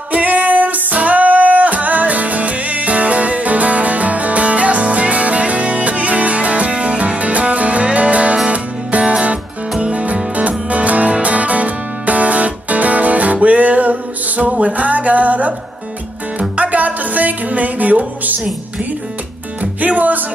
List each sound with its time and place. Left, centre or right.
0.1 s music: right
19.6 s music: right